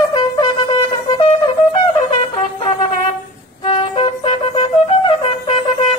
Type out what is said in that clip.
(no speech)